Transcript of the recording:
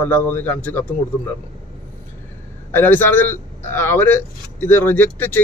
അല്ലാന്ന് പറഞ്ഞ് കാണിച്ച് കത്തും കൊടുത്തിട്ടുണ്ടായിരുന്നു. അതിന്റെ അടിസ്ഥാനത്തിൽ അവർ ഇത് റിജക്റ്റ്.